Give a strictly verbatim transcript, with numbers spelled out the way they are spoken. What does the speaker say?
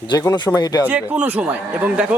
যে কোনো সময় হিটে আসবে। যে কোনো সময়। এবং দেখো।